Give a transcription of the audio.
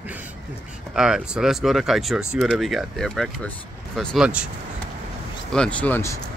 All right, so let's go to Kaieteur, see what we got there. Breakfast, first lunch. Lunch, lunch.